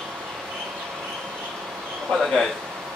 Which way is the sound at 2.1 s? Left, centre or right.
Centre.